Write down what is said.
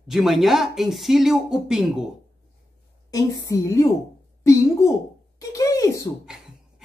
De manhã, encilho o pingo. Encilho? Pingo? Que que é isso?